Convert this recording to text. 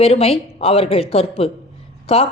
பெருமை அவர்கள் கற்பு.